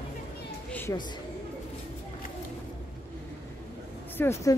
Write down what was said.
Сейчас. Все остальное.